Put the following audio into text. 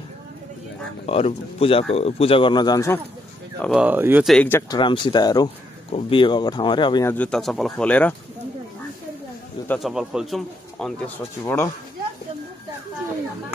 अरू पूजा गर्न जान्छौँ। अब यो चाहिँ एक्ज्याक्ट राम सीताहरूको बिहे भएको ठाउँ अरे। अब यहाँ जुत्ता चप्पल खोलेर जुत्ता चप्पल खोल्छौँ अनि त्यसपछिबाट।